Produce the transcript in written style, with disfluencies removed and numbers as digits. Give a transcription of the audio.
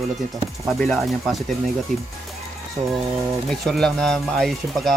Tulad nito. So kabilaan yung positive, negative. So make sure lang na maayos yung pagka